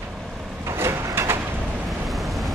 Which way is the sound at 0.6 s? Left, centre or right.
Right.